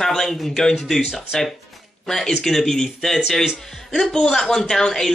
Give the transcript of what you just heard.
Traveling and going to do stuff. So that is going to be the third series. I'm going to boil that one down a